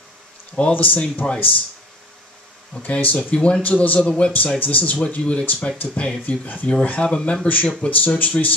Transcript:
All the same price. Okay, so if you went to those other websites, this is what you would expect to pay. If you have a membership with Search360,